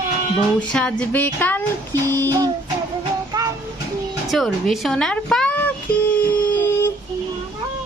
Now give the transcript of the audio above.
বউ সাজবে কালকি, চড়বে সোনার পালকি।